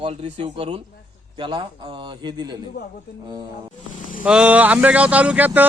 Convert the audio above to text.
Call receive करून त्याला हे दिलेले. आंबेगाव तालुक्यात.